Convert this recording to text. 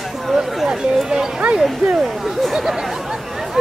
Looking at me, going, how you doing?